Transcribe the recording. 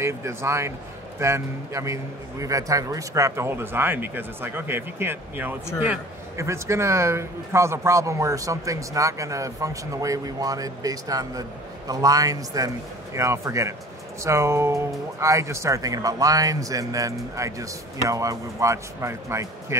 They've designed, then, I mean, we've had times where we've scrapped a whole design because it's like, okay, if you can't, you know, if we can't, if it's gonna cause a problem where something's not gonna function the way we wanted based on the lines, then, you know, forget it. So I just started thinking about lines, and then I just, you know, I would watch my kid.